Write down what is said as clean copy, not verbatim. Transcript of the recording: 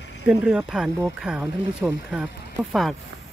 เป็นเรือผ่านบัวขาวท่านผู้ชมครับก็ฝาก